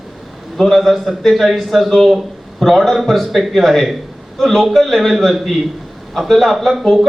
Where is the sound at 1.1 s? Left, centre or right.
Centre.